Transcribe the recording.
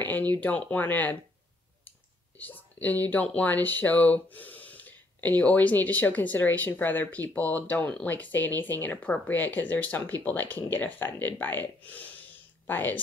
And you don't want to show, and you always need to show consideration for other people. Don't like say anything inappropriate, because there's some people that can get offended by it.